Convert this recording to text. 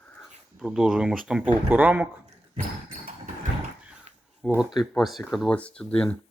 Продовжуємо штамповку рамок. Логотип Пасіка 21.